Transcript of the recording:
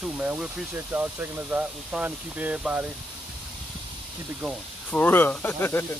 Too, man. We appreciate y'all checking us out. We're trying to keep everybody, keep it going. For real.